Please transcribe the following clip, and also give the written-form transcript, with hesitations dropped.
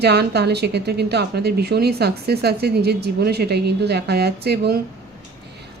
যান, তাহলে সেক্ষেত্রে কিন্তু আপনাদের ভীষণই সাকসেস আছে নিজের জীবনে, সেটাই কিন্তু দেখা যাচ্ছে। এবং